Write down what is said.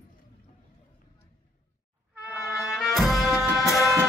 (no speech)